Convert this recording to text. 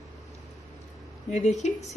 ये देखिए।